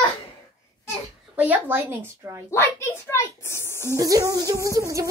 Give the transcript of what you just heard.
But you have lightning strike. Lightning strike!